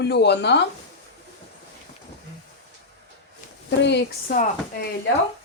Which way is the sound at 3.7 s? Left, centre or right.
Left.